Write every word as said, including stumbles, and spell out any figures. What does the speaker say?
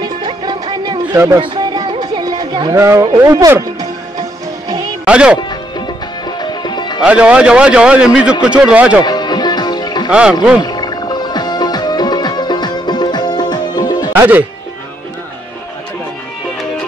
शाबाश, ऊपर आ जाओ आ जाओ आ जाओ आ जाओ आ जाओ, म्यूजिक को छोड़ दो, आ जाओ। हाँ घूम आ जाए।